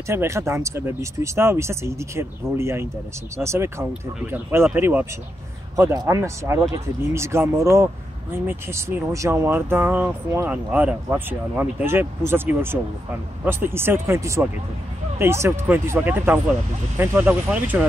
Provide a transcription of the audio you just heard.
ეხა დამწყებებისთვის და ვისაც AD carry როლი აინტერესებს, ასევე counter pick, ანუ ყველაფერი ვაფშე. ხო და ამას არ ვაკეთებ იმის გამო, რომ აი მე თესლი როჟა ვარ და ხო, ანუ არა, ვაფშე, ანუ ამით დაჟე ფულსაც კი ვერ ვშოულობ, ანუ პროსტო ისევ თქვენთვის ვაკეთებ და ისევ თქვენთვის ვაკეთებთ ამ ყველაფერს და თქვენ თუ არ დაგვეხმარებით, ჩვენ.